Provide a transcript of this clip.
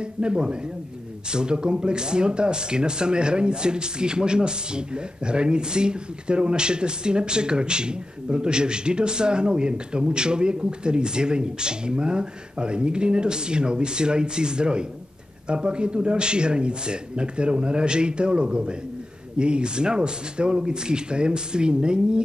Nebo ne? Jsou to komplexní otázky na samé hranici lidských možností, hranici, kterou naše testy nepřekročí, protože vždy dosáhnou jen k tomu člověku, který zjevení přijímá, ale nikdy nedostihnou vysílající zdroj. A pak je tu další hranice, na kterou narážejí teologové. Jejich znalost teologických tajemství není